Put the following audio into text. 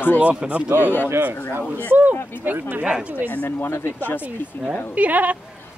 Cool off enough to do that. Yeah. And then one of it just peeking out. Yeah.